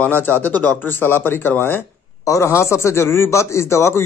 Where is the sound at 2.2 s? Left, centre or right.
Left.